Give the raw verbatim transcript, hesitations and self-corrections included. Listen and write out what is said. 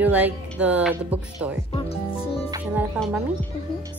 You like the, the bookstore? You like mommy? Mm-hmm.